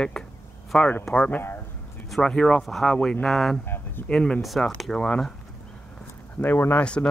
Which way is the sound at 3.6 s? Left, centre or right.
Left.